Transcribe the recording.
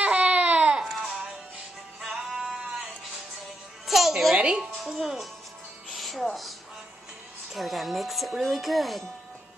Okay, ready? Mm-hmm. Sure. Okay, we gotta mix it really good.